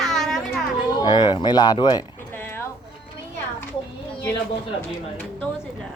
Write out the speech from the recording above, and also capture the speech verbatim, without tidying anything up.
เออ ไม่ลาด้วย ปิดแล้ว ไม่อยากพบเมีย มีระบงสระบุรีไหม ตู้เสร็จแล้ว